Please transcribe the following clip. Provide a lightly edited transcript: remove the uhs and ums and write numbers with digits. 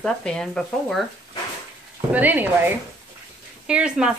Up in before. But anyway, here's my